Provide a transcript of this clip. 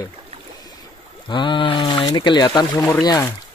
Nah, ini kelihatan sumurnya.